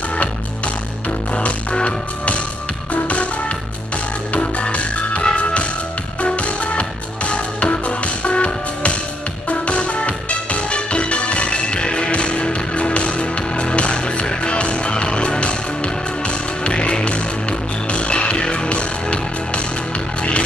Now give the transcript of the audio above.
(no speech)